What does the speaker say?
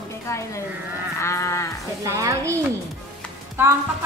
ใกล้ๆเลย เสร็จแล้วนี่ กล่องประก